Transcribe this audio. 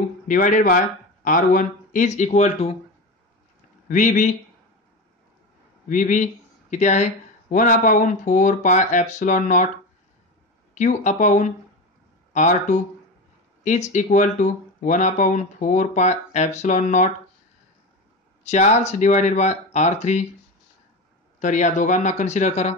Divided by R1 is equal to VB. VB किती आहे? 1 upon 4 pi epsilon naught Q upon R2 is equal to 1 upon 4 pi epsilon naught charge divided by R3. तर या दोघांना consider करा.